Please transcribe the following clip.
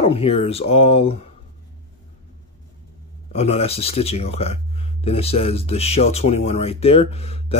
Bottom here is all, oh no, that's the stitching, okay. Then it says the Show 21 right there.